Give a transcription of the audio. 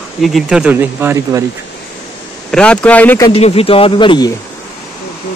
ये गिरी थोड़ी थोड़ी बारीक बारीक। रात को आई ना कंटिन्यू फिर तो और भी बढ़ गई है।